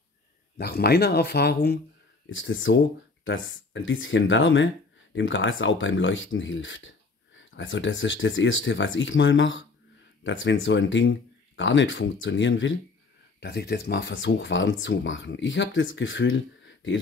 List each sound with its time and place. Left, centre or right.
0.6 s speech: left
2.2 s speech: left